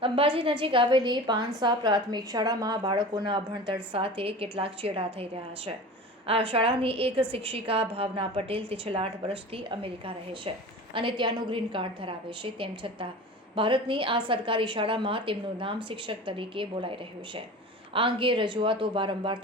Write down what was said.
અંબાજી નજીક આવેલી પાનસા પ્રાથમિક શાળામાં બાળકોના ભણતર સાથે કેટલાક ચેડા થઈ રહ્યા છે. આ શાળાની એક શિક્ષિકા ભાવના પટેલ તે છેલ્લા 8 વર્ષથી અમેરિકા રહે છે અને ત્યાંનું ગ્રીન કાર્ડ ધરાવે છે. તેમ છતાં ભારતની આ સરકારી શાળામાં તેમનું નામ શિક્ષક તરીકે બોલાઈ રહ્યું છે. આ અંગે રજૂઆતો વારંવાર.